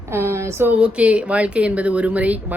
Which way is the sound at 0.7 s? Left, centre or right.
Right.